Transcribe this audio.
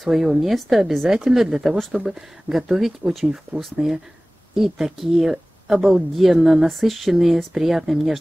Свое место обязательно для того, чтобы готовить очень вкусные и такие обалденно насыщенные, с приятным нежным.